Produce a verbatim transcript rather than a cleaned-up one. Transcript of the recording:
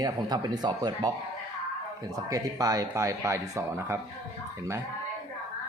เนี่ยผมทำเป็นดินสอเปิดบล็อก เห็นสังเกตที่ปลายปลายปลายดินสอนะครับ เห็นไหม